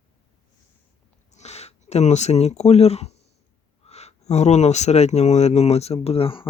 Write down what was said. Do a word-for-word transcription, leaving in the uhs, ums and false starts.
Темно-синій колір. Грона в середньому, я думаю, це буде.